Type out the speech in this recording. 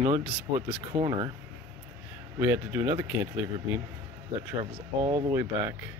In order to support this corner, we had to do another cantilever beam that travels all the way back.